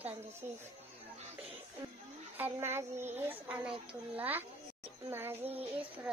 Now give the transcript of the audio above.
26. And Mazi is Anaitullah. Mazi is.